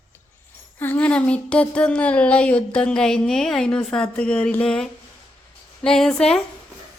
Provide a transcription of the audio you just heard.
അങ്ങനെ മുറ്റത്തുനിന്നുള്ള യുദ്ധം കഴിഞ്ഞ് ഐനൂസാത്ത് കയറില്ലേ ഐനൂസേ?